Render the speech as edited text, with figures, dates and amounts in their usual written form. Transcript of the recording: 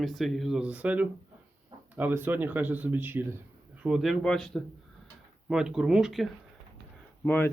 Місцях їх сюди заселю. Але сьогодні хай ще собі чилять. Що от як бачите, мають кормушки, мають.